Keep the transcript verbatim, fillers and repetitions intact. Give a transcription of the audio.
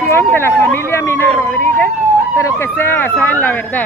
De la familia Mina Rodríguez, pero que sea basada en la verdad.